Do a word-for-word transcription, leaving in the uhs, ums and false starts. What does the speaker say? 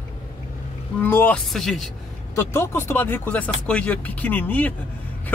Nossa, gente. Tô tão acostumado a recusar essas corridinhas pequenininhas.